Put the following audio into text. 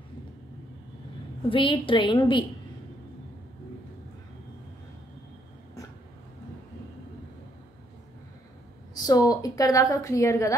V train B. So ఇక్కడ దాకా clear కదా.